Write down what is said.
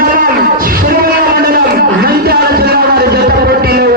సిరివెల్ల మండలం, నంద్యాల జిల్లా వారి జత పోటీలో.